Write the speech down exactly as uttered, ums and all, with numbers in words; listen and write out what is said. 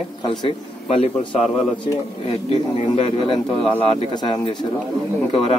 కలిసి మళ్ళీ ఇప్పుడు సార్ వాళ్ళు వచ్చి ఎనభై ఐదు వేలు ఎంతో వాళ్ళ ఆర్థిక సాయం చేశారు. ఇంకెవరైనా.